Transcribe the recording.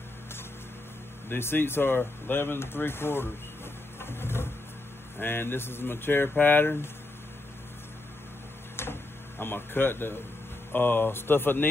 These seats are 11 3/4. And this is my chair pattern. I'm gonna cut the stuff I need.